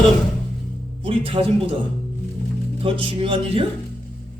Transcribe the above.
우리 다짐보다 더 중요한 일이야?